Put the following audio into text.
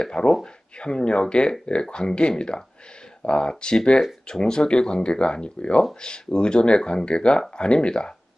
바로 협력의 관계입니다. 지배 종속의 관계가 아니고요. 의존의 관계가 아닙니다.